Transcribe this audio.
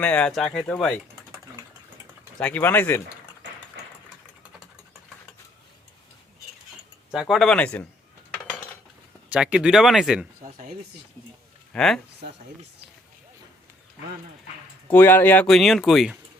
চা খাইতে ভাই, চা কি বানাইছেন? চা কটা বানাইছেন? চা কি দুইটা বানাইছেন? হ্যাঁ, কই আর ইয়া কই নিয়ন কই?